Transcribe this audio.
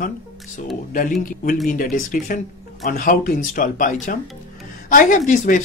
So the link will be in the description on how to install PyCharm. I have this website.